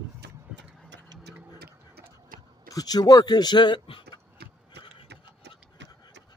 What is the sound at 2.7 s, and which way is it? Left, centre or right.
Speech, left.